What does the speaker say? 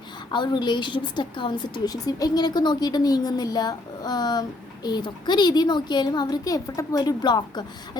ആ ഒരു relationship stuck ആവുന്ന സിറ്റുവേഷൻസ് എങ്ങനെയൊക്കെ നോക്കിയിട്ട് നീങ്ങുന്നില്ല. ഏതൊക്കെ രീതിയിൽ നോക്കിയാലും അവർക്ക് എവിടെ പോയാലും ബ്ലോക്ക്.